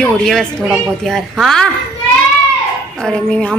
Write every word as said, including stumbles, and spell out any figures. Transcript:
हो रही है वैसे थोड़ा बहुत यार। हाँ, अरे मैं यहाँ।